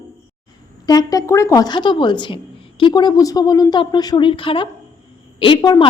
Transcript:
ট্যাক ট্যাক করে কথা তো বলছেন, কি করে বুঝবো বলুন তো আপনার শরীর খারাপ? এরপর।